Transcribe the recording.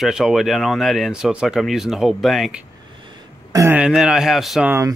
Stretch all the way down on that end, so it's like I'm using the whole bank. And then I have some.